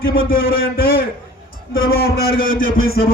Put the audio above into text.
ముఖ్యమంత్రి ఎవరంటే చంద్రబాబు నాయుడు గారు అని చెప్పి.